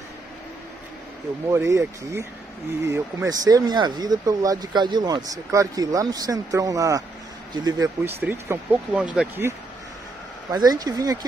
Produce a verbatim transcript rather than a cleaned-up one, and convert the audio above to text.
Eu morei aqui e eu comecei a minha vida pelo lado de cá de Londres. É claro que lá no centrão lá de Liverpool Street, que é um pouco longe daqui, mas a gente vinha aqui.